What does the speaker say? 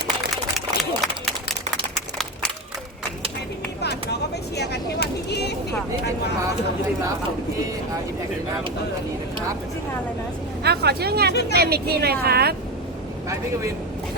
ใครที่มีบัตรเนาะก็ไปเชียร์กันที่วันที่ 20 ธันวาคม ครับผมที่อิมแพคอารีนาเมืองทองธานีนะครับ ชื่องานอะไรนะ อ่ะขอชื่องานเต็มๆอีกทีหน่อยครับ ไปพี่กวิน